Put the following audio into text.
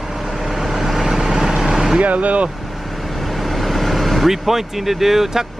We got a little repointing to do, tuck